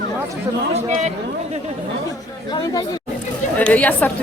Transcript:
Ja.